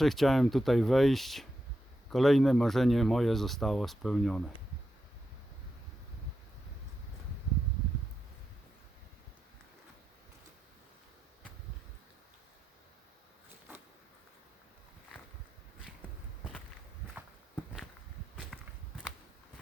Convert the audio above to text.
Chciałem tutaj wejść. Kolejne marzenie moje zostało spełnione.